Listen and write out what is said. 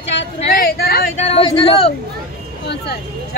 इधर आओ, इधर आओ, इधर आओ। कौन सा है?